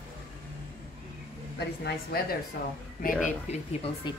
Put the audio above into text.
But it's nice weather, so maybe people sit.